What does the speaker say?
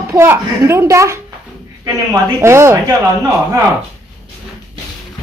Phua nrub nrab. Cái này mà đi cho là nó ha.